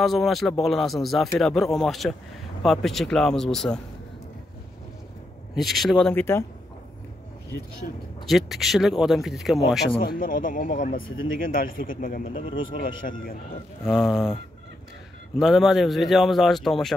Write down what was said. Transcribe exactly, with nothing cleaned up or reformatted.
Obunachilar bog'lanasiz. Zafira bir olmoqchi подписчик larimiz bo'lsa. Necha kishilik odam ketadi? Yetti kishilik. Yetti kishilik odam ketadigan mashina mana. Undan odam olmaganman, sidin degan даже to'katmaganman-da, bir ro'zg'or va ishlatilgan. Ha. Unda nima deymiz? Videomizni hozir tomosha.